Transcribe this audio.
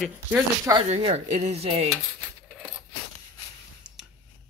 Here's the charger here. It is a